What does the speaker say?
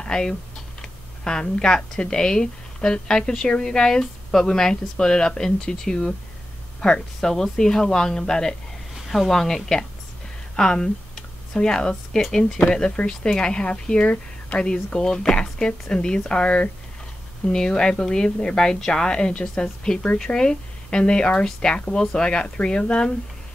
I got today that I could share with you guys, but we might have to split it up into two parts. So we'll see how long it gets. So yeah, let's get into it. The first thing I have here are these gold baskets, and these are new, I believe. They're by Jot, and it just says Papertrey, and they are stackable, so I got three of them.